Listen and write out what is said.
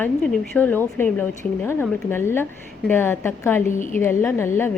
5 நிமிஷம் லோ ஃப்ளேமில் வச்சிங்கன்னா நம்மளுக்கு நல்லா இந்த தக்காளி இதெல்லாம் நல்லா.